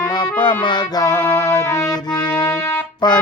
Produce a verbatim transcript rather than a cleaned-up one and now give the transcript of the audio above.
మ ప మ గ రి రి. ప.